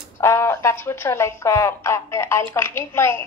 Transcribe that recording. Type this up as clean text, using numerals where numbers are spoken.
That's what, sir. Like, I'll complete my